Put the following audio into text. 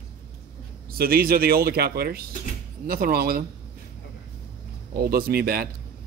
So these are the older calculators. Nothing wrong with them. Old doesn't mean bad.